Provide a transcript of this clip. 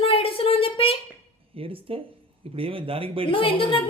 ఏడుస్తున్నావు అని చెప్పి. ఏడిస్తే ఇప్పుడు ఏమైంది దానికి బయట? నువ్వు ఎందుకు నాకు?